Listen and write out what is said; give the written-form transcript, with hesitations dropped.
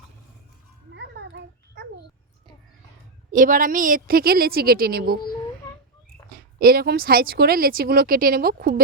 এবার আমি এর থেকে লেচি কেটে নেব। এরকম সাইজ করে লেচিগুলো কেটে নেব, খুব।